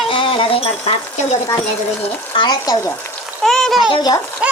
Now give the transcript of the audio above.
အဲဒါဆိုရင်ဘာကြက်ဥကြော်ဖြစ်သွားပြီလဲဆိုလို့ရှိရင်အာရက်ကြက်ဥကြော်။ဘာကြက်ဥကြော်။